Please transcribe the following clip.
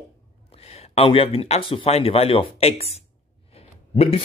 And we have been asked to find the value of x. But before